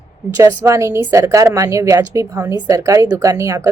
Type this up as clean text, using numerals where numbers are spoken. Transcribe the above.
જસવાનીની સરકાર માન્ય વ્યાજબી ભાવની સરકારી દુકાનની.